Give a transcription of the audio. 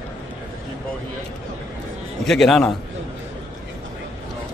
你可以给他拿。